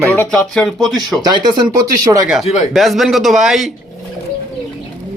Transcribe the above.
ওটা চাচ্ছি আমি 2500। চাইতেছেন 2500 টাকা। জি ভাই। বেচবেন কত ভাই?